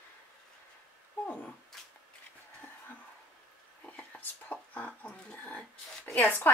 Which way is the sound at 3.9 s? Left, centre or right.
Left.